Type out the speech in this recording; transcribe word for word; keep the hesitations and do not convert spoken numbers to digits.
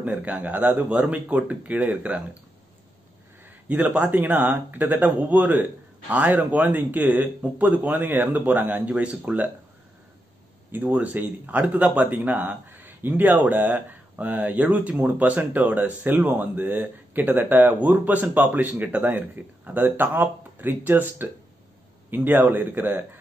இருக்காங்க. அதாவது வறுமை கோட்டு கீழே இருக்கிறாங்க. இதில் பார்த்தீங்கன்னா கிட்டத்தட்ட ஒவ்வொரு ஆயிரம் குழந்தைக்கு முப்பது குழந்தைங்க இறந்து போகிறாங்க அஞ்சு வயசுக்குள்ள. இது ஒரு செய்தி. அடுத்ததாக பார்த்தீங்கன்னா இந்தியாவோட எழுபத்தி மூணு பர்சன்டோட செல்வம் வந்து கிட்டத்தட்ட ஒரு பர்சன்ட் பாப்புலேஷன் கிட்ட தான் இருக்கு. அதாவது டாப் ரிச்சஸ்ட் இந்தியாவில் இருக்கிற.